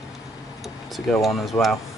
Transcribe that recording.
to go on as well.